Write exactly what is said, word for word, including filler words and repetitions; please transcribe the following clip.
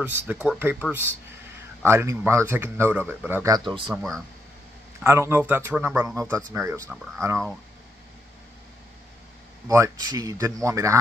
The court papers. I didn't even bother taking note of it, but I've got those somewhere. I don't know if that's her number. I don't know if that's Mario's number. I don't. But she didn't want me to have.